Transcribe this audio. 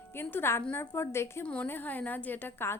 কিন্তু রান্নার পর দেখে মনে হয় না যে এটা কাঁচা।